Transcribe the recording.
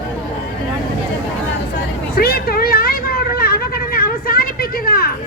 സ്ത്രീ തൊഴിലാളികളോടുള്ള അവഗണന അവസാനിപ്പിക്കുക.